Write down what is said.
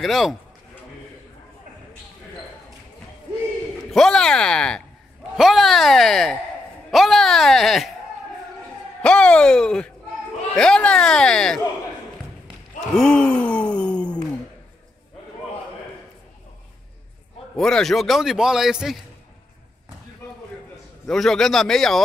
Grão. Olé! Olé! Olé! Oh! Olé! Ora, jogão de bola esse, hein? Estão jogando a meia hora.